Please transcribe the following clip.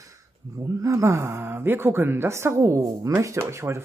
Wunderbar. Wir gucken. Das Tarot möchte euch heute